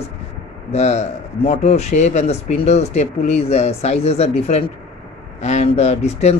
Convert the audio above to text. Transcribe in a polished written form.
The motor shape and the spindle step pulleys sizes are different, and the distance.